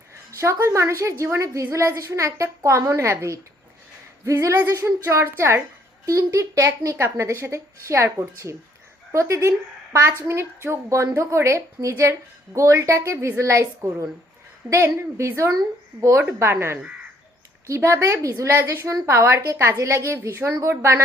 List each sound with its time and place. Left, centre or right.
0.3 s a woman's voice: right
6.1 s a woman's voice: right
18.0 s a woman's voice: right
20.1 s a woman's voice: right